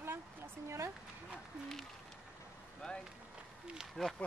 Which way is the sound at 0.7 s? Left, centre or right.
Right.